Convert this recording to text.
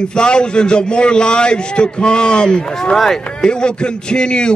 Thousands of more lives to come. That's right. It will continue.